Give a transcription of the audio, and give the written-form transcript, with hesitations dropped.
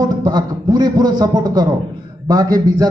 પૂરેપૂરો સપોર્ટ કરો. બાકી બીજા.